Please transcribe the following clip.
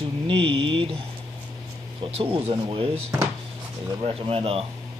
You need for tools anyways is I recommend a